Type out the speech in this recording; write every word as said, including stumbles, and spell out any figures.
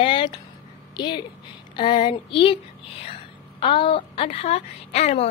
Eat and Eid al-Adha animal.